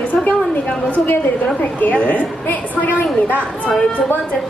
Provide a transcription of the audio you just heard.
서경 언니가 한번 소개해드리도록 할게요. 네. 네, 서경입니다. 저희 두 번째.